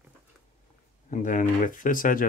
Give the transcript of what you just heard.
And then with this edge